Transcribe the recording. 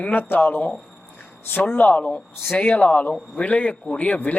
எண்ணத்தாலும் சொல்லாலும் செயலாலும் விளையக்கூடிய.